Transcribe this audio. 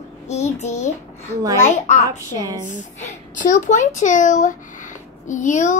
LED light options. 2.2 U.